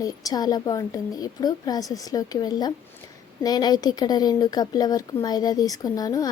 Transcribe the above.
చాలా బాగుంటుంది. ఇప్పుడు ప్రాసెస్లోకి వెళ్దాం. నేనైతే ఇక్కడ 2 కప్పుల వరకు మైదా తీసుకున్నాను.